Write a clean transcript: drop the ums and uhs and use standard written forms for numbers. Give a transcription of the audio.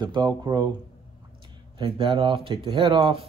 The Velcro, take that off, take the head off.